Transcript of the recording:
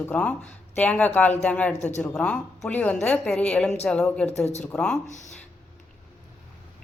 வச்சுருக்குறோம். தேங்காய் கால் தேங்காய் எடுத்து வச்சுருக்குறோம். புளி வந்து பெரிய எலுமிச்சை அளவுக்கு எடுத்து வச்சுருக்குறோம்.